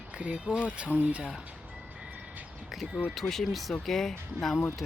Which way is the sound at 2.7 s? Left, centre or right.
Centre.